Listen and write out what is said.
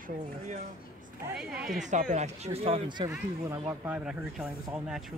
Didn't stop in. She was talking to several people when I walked by, but I heard her telling it was all natural.